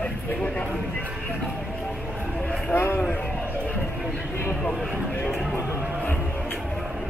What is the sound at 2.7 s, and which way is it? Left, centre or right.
Speech, left.